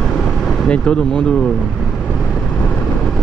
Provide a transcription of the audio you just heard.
Nem todo mundo.